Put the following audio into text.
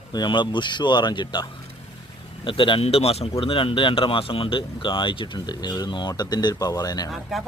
നമ്മളെ Bush orange ഇട്ടാ ഇതൊക്കെ 2 മാസം കൂടുന്ന 2-2.5 മാസം കൊണ്ട് കായ്ച്ചിട്ടുണ്ട്. ഒരു നോട്ടത്തിന്റെ ഒരു പവർ തന്നെയാണ്.